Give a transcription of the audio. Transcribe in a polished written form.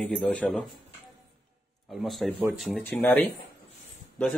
మీకు దోశలు ఆల్మోస్ట్ అయిపోవచ్చింది. చిన్నారి దోశ.